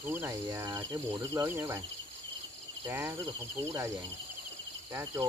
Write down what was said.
Suối này cái mùa nước lớn nha các bạn, cá rất là phong phú đa dạng, cá trô.